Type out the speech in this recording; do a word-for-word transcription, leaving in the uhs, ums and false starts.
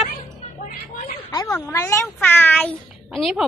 ไอ้ผมมาเล่นไฟ วันนี้ผม